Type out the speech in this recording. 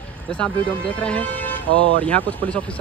जैसा आप वीडियो में देख रहे हैं। और यहाँ कुछ पुलिस ऑफिसर।